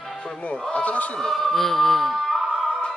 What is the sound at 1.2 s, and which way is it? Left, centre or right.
Speech, centre.